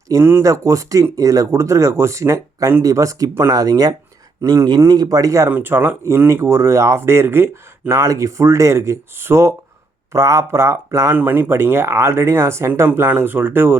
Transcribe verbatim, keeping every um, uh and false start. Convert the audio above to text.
இந்த கொஸ்டின், இதில் கொடுத்துருக்க கொஸ்டினை கண்டிப்பாக ஸ்கிப் பண்ணாதீங்க. நீங்கள் இன்றைக்கி படிக்க ஆரம்பித்தாலும் இன்றைக்கி ஒரு ஆஃப் டே இருக்குது, நாளைக்கு ஃபுல் டே இருக்குது. ஸோ ப்ராப்பராக பிளான் பண்ணி படிங்க. ஆல்ரெடி நான் சென்டம் பிளானுக்கு சொல்லிட்டு ஒரு.